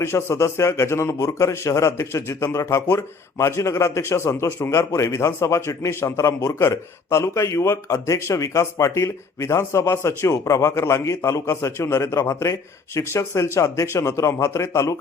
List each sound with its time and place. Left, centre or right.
0.0 s a man's voice: left